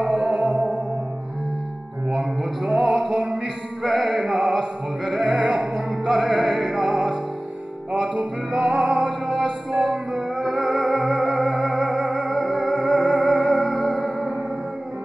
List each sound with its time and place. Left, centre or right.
0.0 s music: centre
2.0 s male singing: centre
3.8 s music: centre